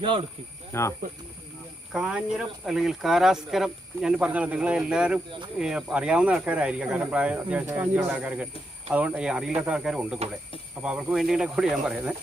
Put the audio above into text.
ആ കാഞ്ഞിരം അല്ലെങ്കിൽ കാരാസ്കരം ഞാൻ പറഞ്ഞല്ലോ, നിങ്ങളെല്ലാവരും അറിയാവുന്ന ആൾക്കാരായിരിക്കാം. കാരണം പ്രായം അത്യാവശ്യം ആൾക്കാർക്ക്, അതുകൊണ്ട് ഈ അറിയില്ലാത്ത ആൾക്കാരും ഉണ്ട് കൂടെ. അപ്പോൾ അവർക്ക് വേണ്ടിയിട്ട് കൂടി ഞാൻ പറയുന്നത്.